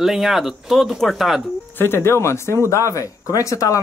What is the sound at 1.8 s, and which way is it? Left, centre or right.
Speech, left.